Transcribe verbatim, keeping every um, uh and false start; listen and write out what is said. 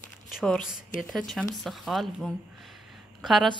չորս, եթե չեմ սխալվում։